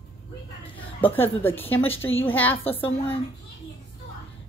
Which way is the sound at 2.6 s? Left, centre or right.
Left.